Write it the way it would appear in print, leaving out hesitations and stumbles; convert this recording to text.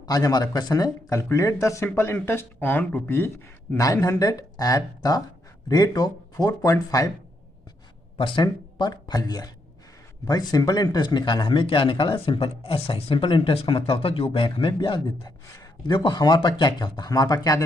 आज हमारा क्वेश्चन है calculate the simple interest on ₹900 at the rate of 4.5% पर 5 ईयर। भाई सिंपल इंटरेस्ट निकालना, हमें क्या निकालना है? Simple SI। Simple interest का मतलब होता है जो बैंक हमें ब्याज देता है। देखो हमारे पास क्या क्या होता है, हमारे पास क्या।